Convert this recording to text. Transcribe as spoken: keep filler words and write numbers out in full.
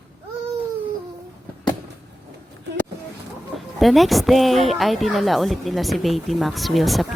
The next day ay dinala ulit nila si Baby Maxwell sa